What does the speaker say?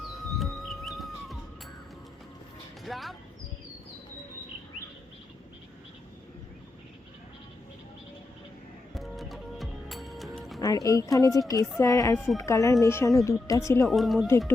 আর এইখানে যে কেসার আর food colour মেশানো দুধটা ছিল, ওর মধ্যে একটু